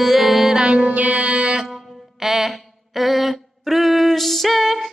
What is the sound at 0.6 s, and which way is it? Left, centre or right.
Music, right.